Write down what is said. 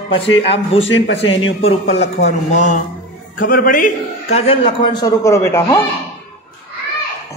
પછી આમ ભૂસીને પછી એની ઉપર ઉપર લખવાનું મ. ખબર પડી? કાજલ, લખવાનું શરૂ કરો બેટા. હો.